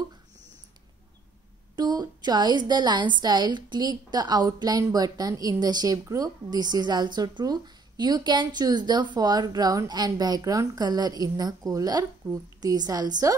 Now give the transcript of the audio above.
To choose the line style, click the outline button in the shape group. This is also true. You can choose the foreground and background color in the color group. This also